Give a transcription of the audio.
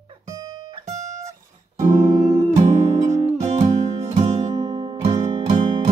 (no speech)